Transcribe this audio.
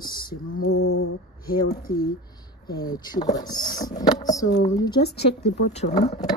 More healthy tubers. So you just check the bottom.